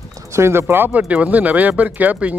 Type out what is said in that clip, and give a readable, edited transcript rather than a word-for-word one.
So இந்த property வந்து நிறைய பேர் கேட்பீங்க.